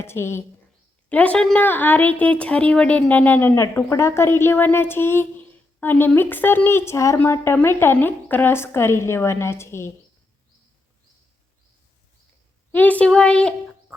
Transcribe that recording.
છે. લસણના આ રીતે છરી વડે નાના નાના ટુકડા કરી લેવાના છે અને મિક્સરની જારમાં ટમેટાને ક્રશ કરી લેવાના છે. એ સિવાય.